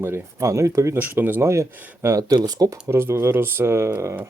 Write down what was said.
А, ну відповідно ж, хто не знає, телескоп.